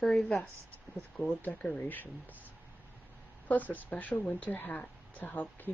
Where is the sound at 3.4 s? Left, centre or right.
Left.